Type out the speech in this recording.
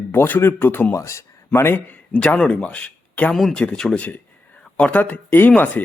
বছরের প্রথম মাস মানে জানুয়ারি মাস কেমন যেতে চলেছে, অর্থাৎ এই মাসে।